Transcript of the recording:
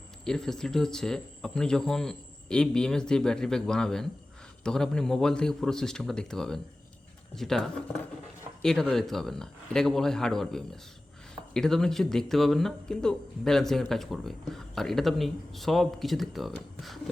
এর ফেসিলিটি হচ্ছে আপনি যখন এই বিএমএস দিয়ে ব্যাটারি প্যাক বানাবেন তখন আপনি মোবাইল থেকে পুরো সিস্টেমটা দেখতে পাবেন, যেটা এটাতে দেখতে পাবেন না। এটাকে বলা হয় হার্ডওয়্যার বিএমএস। এটাতে আপনি কিছু দেখতে পাবেন না, কিন্তু ব্যালেন্সিংয়ের কাজ করবে। আর এটাতে আপনি সব কিছু দেখতে পাবেন।